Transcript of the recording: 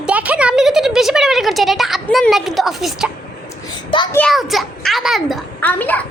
দেখেন, আপনি কিন্তু একটু বেশি বাড়াবাড়ি করছেন। এটা আপনার না কিন্তু অফিসটা। তো কি হচ্ছে, আমার না, আমি না।